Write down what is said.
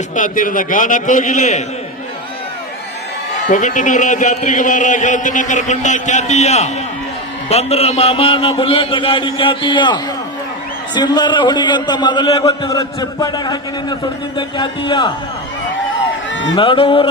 ಕೃಷ್ಣಾ ತೀರದ ಗಾನ ಕೋಗಿಲೆ, ಕೊಗಟನೂರ ಜಾತ್ರೆಗೆ ಬಾರ ಗೆಳತಿನ ಕರ್ಕೊಂಡ ಖ್ಯಾತಿಯ, ಬಂದ್ರ ಮಾಮಾನ ಬುಲೆಟ್ ಗಾಡಿ ಖ್ಯಾತಿಯ, ಚಿಲ್ಲರ ಹುಡುಗಿ ಅಂತ ಮೊದಲೇ ಗೊತ್ತಿದ್ರ ಚಿಪ್ಪಡ್ಯಾಗ ಹಾಕಿ ನಿನ್ನೆ ಸುಡ್ತಿದ್ದ ಖ್ಯಾತಿಯ, ನಡುವೂರ.